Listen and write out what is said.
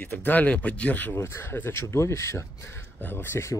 И так далее, поддерживают это чудовище во всех его.